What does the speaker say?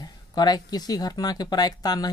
कह रहा है किसी घटना की प्रायिकता नहीं।